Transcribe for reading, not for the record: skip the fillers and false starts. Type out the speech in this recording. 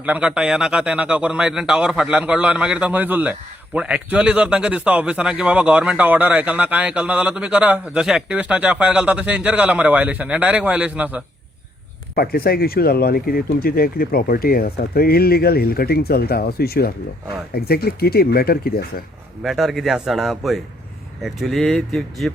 फाटल्यान काडटा, हें नाका तें नाका करून मागीर टावर फाटल्यान काडलो आनी मागीर ते थंयच उरले. पूण एक्चुअली जर तांकां दिसता ऑफिसरांक की बाबा गव्हर्मेंटा ऑर्डर आयकलना, कांय आयकलना जाल्यार तुमी करा. जशें एक्टिविस्टाचे एफआयआर घालता तशें हेंचेर घाला मरे वायलेशन. हें डायरेक्ट वायलेशन आसा. फाटल्या दिसा एक इश्यू जाल्लो आनी कितें तुमची ते कितें प्रॉपर्टी हें आसा थंय illegal hill cutting चलता असो इश्यू जाल्लो. हय. एक्झॅक्टली कितें मॅटर कितें आसा? मॅटर कितें आसा जाणा, पळय, एक्चुली ती जी.